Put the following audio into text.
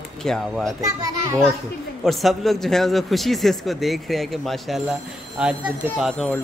क्या बात है, बहुत खूब। और सब लोग जो है वो खुशी से इसको देख रहे हैं कि माशाल्लाह आज बिनते फातिमा।